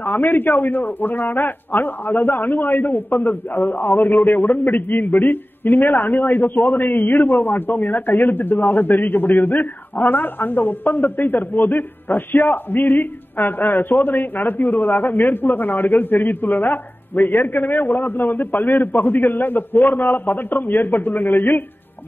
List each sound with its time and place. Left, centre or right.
0.0 s a man's voice: left